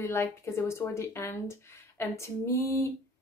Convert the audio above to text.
Liked because it was toward the end, and to me,